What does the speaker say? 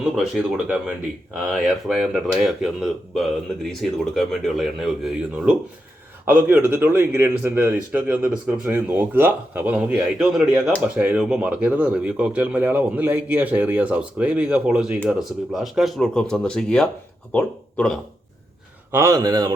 ഒന്ന് ബ്രഷ് ചെയ്ത് കൊടുക്കാൻ വേണ്ടി, ആ എയർ ഫ്രയറിന്റെ ട്രേ ഒക്കെ ഒന്ന് ഗ്രീസ് ചെയ്ത് കൊടുക്കാൻ വേണ്ടിയുള്ള എണ്ണ ഉപയോഗിക്കുന്നുള്ളൂ. അതൊക്കെ എടുത്തിട്ടുള്ള ഇൻഗ്രീഡിയൻസിന്റെ ലിസ്റ്റൊക്കെ ഒന്ന് ഡിസ്ക്രിപ്ഷനിൽ നോക്കുക. അപ്പോൾ നമുക്ക് ഈ ഐറ്റം ഒന്ന് റെഡിയാക്കാം. പക്ഷേ അതിന് മുമ്പ് മറക്കരുത്, റിവ്യൂ കോക്ടെയിൽ മലയാളം ഒന്ന് ലൈക്ക് ചെയ്യുക, ഷെയർ ചെയ്യുക, സബ്സ്ക്രൈബ് ചെയ്യുക, ഫോളോ ചെയ്യുക, recipeflashcards.com സന്ദർശിക്കുക. അപ്പോൾ തുടങ്ങാം. ആദ്യം തന്നെ നമ്മൾ